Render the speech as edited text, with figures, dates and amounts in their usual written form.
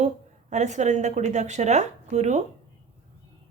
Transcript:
ಅನುಸ್ವರದಿಂದ ಕೂಡಿದ ಅಕ್ಷರ ಗುರು.